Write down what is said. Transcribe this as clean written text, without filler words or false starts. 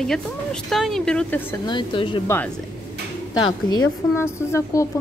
Я думаю, что они берут их с одной и той же базы. Так, лев у нас тут закопан.